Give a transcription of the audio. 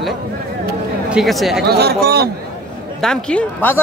ঠিক আছে, একেবারে কম। দাম কি?